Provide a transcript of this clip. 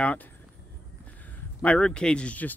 Out. My rib cage is just